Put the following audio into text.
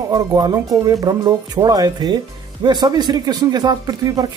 और ग्वालों को वे ब्रह्मलोक छोड़ आए थे, वे सभी श्री कृष्ण के साथ पृथ्वी पर।